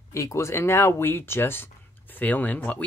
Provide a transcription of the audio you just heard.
Equals, and now we just fill in what we